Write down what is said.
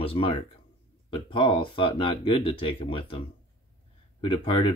Was Mark. But Paul thought not good to take him with them, who departed.